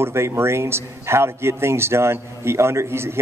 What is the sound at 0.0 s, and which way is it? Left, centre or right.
A man's voice, right.